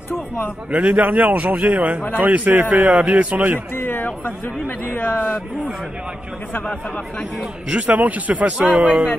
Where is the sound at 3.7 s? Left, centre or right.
Left.